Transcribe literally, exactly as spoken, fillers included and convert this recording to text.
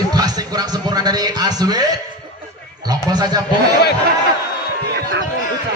Passing kurang sempurna dari Aswin. Long ball saja, boy.